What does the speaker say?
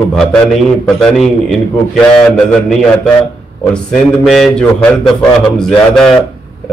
भाता नहीं, पता नहीं इनको क्या नज़र नहीं आता। और सिंध में जो हर दफ़ा हम ज़्यादा।